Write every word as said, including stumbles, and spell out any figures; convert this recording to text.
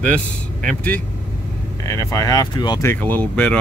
This empty, and if I have to, I'll take a little bit.